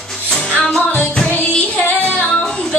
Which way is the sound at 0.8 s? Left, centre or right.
Left.